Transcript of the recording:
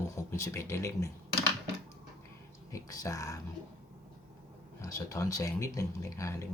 6 เป็น 11 ได้เลข 1 เลข 3สะท้อนแสงนิดหนึ่งเลข 5 เลข